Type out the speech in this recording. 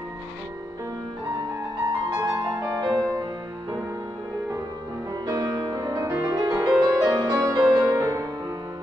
(no speech)